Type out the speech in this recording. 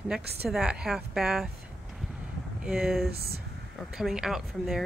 Next to that half bath is, or coming out from there,